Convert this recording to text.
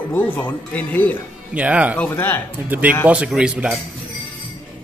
Wolve on in here. Yeah. Over there. If the big boss agrees with that.